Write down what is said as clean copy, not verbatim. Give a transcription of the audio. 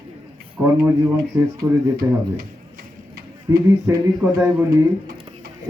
কর্মজীবন শেষ করে যেতে হবে। পিবি শেলির কথাই বলি।